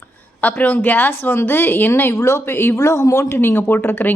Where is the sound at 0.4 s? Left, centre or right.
Left.